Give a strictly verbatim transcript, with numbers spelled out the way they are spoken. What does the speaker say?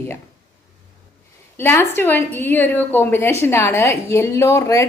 Last one ഈ ഒരു combination ആണ്, യെല്ലോ റെഡ്.